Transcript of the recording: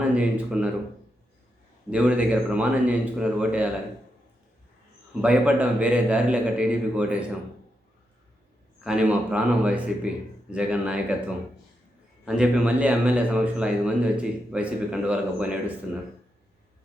చేయించుకున్నారు, దేవుడి దగ్గర ప్రమాణం చేయించుకున్నారు ఓటేయాలని. భయపడ్డాం, వేరే దారి లేక టీడీపీకి ఓటేసాం, కానీ మా ప్రాణం వైసీపీ, జగన్ నాయకత్వం అని చెప్పి మళ్ళీ ఎమ్మెల్యే సమక్షంలో 5 మంది వచ్చి వైసీపీ కండువాలు కప్పుకొని ఏడుస్తున్నారు.